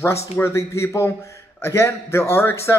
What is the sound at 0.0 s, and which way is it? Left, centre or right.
A man's voice, left.